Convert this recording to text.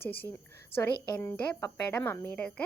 എന്റെ പപ്പയുടെ മമ്മിയുടെ ഒക്കെ.